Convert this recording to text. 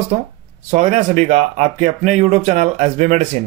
दोस्तों, स्वागत है सभी का आपके अपने YouTube channel SB medicine.